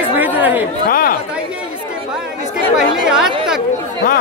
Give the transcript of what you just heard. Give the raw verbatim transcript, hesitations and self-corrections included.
भेज रहे हैं। हाँ। बताइए, इसके बाद इसके पहले आज तक। हाँ।